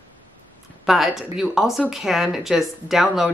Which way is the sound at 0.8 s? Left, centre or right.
Centre.